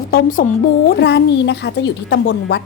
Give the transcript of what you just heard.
ต้มสมบูรณ์ ร้านนี้นะคะ จะอยู่ที่ตำบลวัด